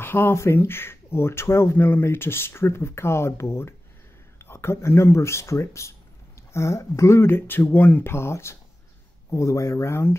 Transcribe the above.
Half inch or 12 millimeter strip of cardboard. I cut a number of strips, glued it to one part all the way around.